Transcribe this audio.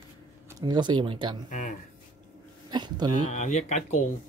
อันนี้ก็ C เหมือนกัน เอ๊ะตัวนี้ เรียกการ์ดโกง